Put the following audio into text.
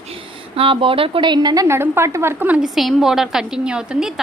Border కూడా ఏంటంటే నడుం పాటు వరకు మనకి same border continue అవుతుంది.